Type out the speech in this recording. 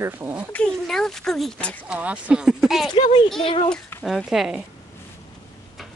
Wonderful. Okay, now let's go eat. That's awesome. Let's go eat now. Okay.